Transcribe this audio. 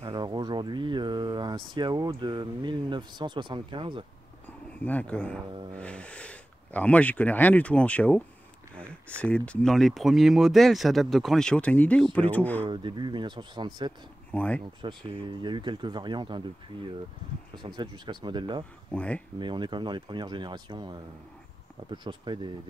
Alors aujourd'hui, un Ciao de 1975. D'accord. Alors moi, j'y connais rien du tout en Ciao. Ouais. C'est dans les premiers modèles, ça date de quand les Ciao? T'as une idée ou pas du tout? Début 1967. Ouais. Donc ça, c'est, il y a eu quelques variantes hein, depuis 67 jusqu'à ce modèle-là. Ouais. Mais on est quand même dans les premières générations, à peu de choses près des